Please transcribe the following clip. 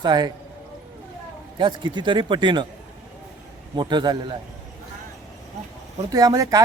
आहे त्याच कितीतरी पटीनं मोठं झालेलं आहे. परंतु यामध्ये काय?